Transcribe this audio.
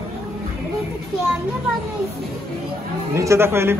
নিচে দেখো।